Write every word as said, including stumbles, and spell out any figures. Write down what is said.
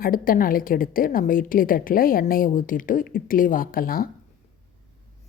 அடுத்த நாளைக்கு எடுத்து நம்ம இட்லி தட்டில் எண்ணெயை ஊற்றிட்டு இட்லி வாக்கலாம்.